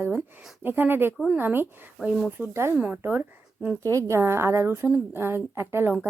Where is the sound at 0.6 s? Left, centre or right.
Right.